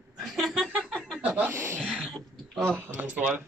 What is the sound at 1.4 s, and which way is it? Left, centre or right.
Speech, right.